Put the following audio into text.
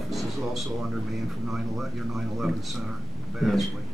This is also undermanned from 9/11, your 9/11 center vastly.